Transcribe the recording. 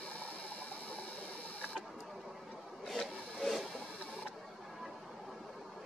(no speech)